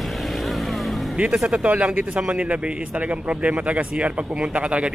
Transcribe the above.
Dito sa totoo lang, dito sa Manila Bay is talagang problema talaga CR pag pumunta ka talaga.